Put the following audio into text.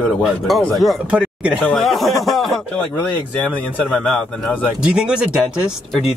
What it was, but it was like put it to really examine the inside of my mouth, and I was like, do you think it was a dentist, or do you